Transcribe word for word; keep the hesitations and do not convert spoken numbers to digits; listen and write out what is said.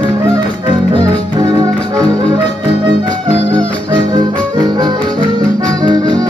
(no speech)